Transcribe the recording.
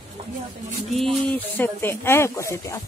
Di CTA, kok CTA?